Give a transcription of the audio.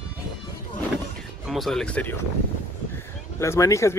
Vamos al exterior. Las manijas.